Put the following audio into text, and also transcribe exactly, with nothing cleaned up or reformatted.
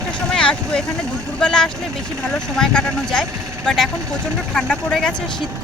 একটা সময় আসবো এখানে, দুপুরবেলা আসলে বেশি ভালো সময় কাটানো যায়, বাট এখন প্রচণ্ড ঠান্ডা পড়ে গেছে, শীত।